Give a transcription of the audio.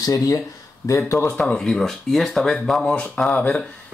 Serie de Todo está en los libros. Y esta vez vamos a ver